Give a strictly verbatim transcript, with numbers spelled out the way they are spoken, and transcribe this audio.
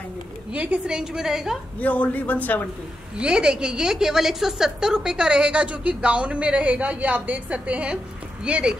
ये किस रेंज में रहेगा? ये only one seventy. ये देखिए, ये केवल एक सौ सत्तर रुपए का रहेगा, जो कि गाउन में रहेगा। ये आप देख सकते हैं। ये देखिए।